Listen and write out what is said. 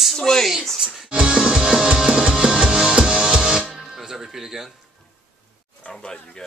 Sweet. Does that repeat again? I don't know about you guys.